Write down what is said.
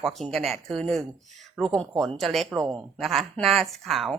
กว่าครีมกันแดดคือ1รูขุมขนจะเล็กลงนะคะ หน้าขาว